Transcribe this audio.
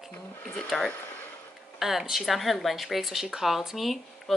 Is it dark? She's on her lunch break, so she called me. Well,